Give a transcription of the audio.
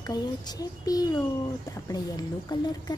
કયો છે? પીળો. તો આપણે યલો કલર.